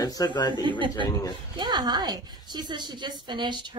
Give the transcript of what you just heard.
I'm so glad that you were joining us. Yeah, hi. She says she just finished